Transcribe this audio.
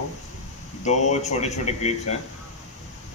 दो छोटे छोटे क्लिप्स हैं।